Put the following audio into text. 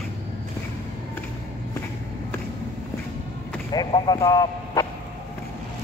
100번 가사.